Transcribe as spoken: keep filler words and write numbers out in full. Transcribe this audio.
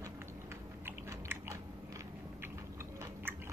(no speech)